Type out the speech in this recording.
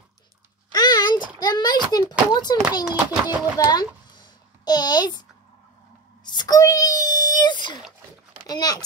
And the most important thing you can do with them is squeeze. And next.